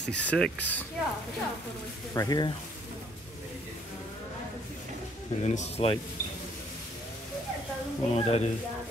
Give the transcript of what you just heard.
66 right here. And then this is like, I don't know what that is.